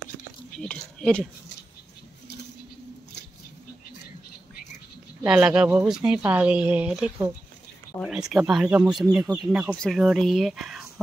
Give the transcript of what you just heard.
इधर लाला का वो उसने पा गई है देखो। और आज का बाहर का मौसम देखो कितना खूबसूरत हो रही है।